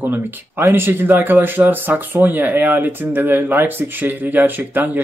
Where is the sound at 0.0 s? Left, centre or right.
Right.